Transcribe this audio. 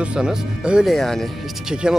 Öyle yani. İşte kekeme.